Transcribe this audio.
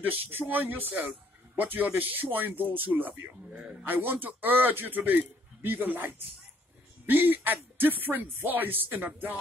Destroying yourself, but you're destroying those who love you. I want to urge you today, be the light. Be a different voice in a dark.